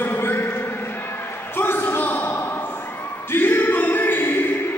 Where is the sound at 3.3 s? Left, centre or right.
Left.